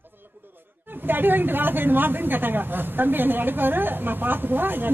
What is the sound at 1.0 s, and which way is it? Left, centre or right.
A man's voice, right.